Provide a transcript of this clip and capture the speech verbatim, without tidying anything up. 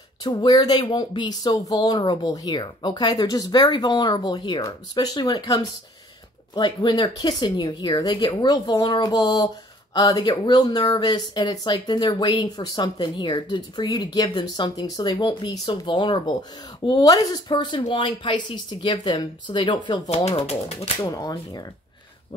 to where they won't be so vulnerable here, okay? They're just very vulnerable here, especially when it comes, like when they're kissing you here. They get real vulnerable. Uh, they get real nervous, and it's like then they're waiting for something here, to, for you to give them something so they won't be so vulnerable. Well, what is this person wanting Pisces to give them so they don't feel vulnerable? What's going on here?